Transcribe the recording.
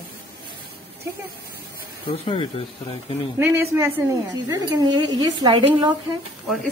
ठीक है। तो उसमें भी तो इस तरह है कि नहीं? नहीं, इसमें ऐसे नहीं है चीजें, लेकिन ये स्लाइडिंग लॉक है और।